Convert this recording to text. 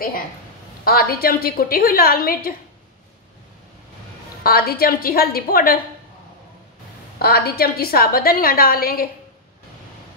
हैं। आधी चमची कुटी हुई लाल मिर्च, आधी चमची हल्दी पाउडर, आधी चमची साबुत धनिया डालेंगे।